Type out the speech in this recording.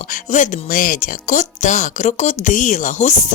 Ведмедя, кота, крокодила, гуся.